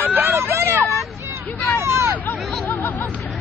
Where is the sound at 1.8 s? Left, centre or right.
Right.